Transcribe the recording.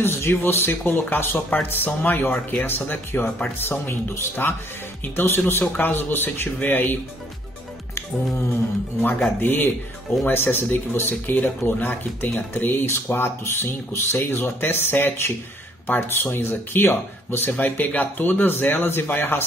De você colocar a sua partição maior, que é essa daqui, ó, a partição Windows, tá? Então, se no seu caso você tiver aí um HD ou um SSD que você queira clonar que tenha 3, 4, 5, 6 ou até 7 partições aqui, ó, você vai pegar todas elas e vai arrastar.